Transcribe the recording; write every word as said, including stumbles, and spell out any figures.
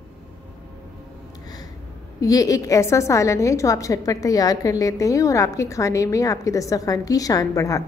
ये एक ऐसा सालन है जो आप झटपट तैयार कर लेते हैं और आपके खाने में आपके दस्तरखान की शान बढ़ाता।